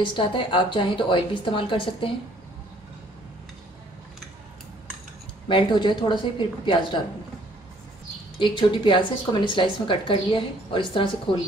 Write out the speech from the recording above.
Test आता है। आप चाहें तो ऑयल भी इस्तेमाल कर सकते हैं। मेल्ट हो जाए थोड़ा सा, फिर प्याज डालूँगी। एक छोटी प्याज है, इसको मैंने स्लाइस में कट कर लिया है और इस तरह से खोल।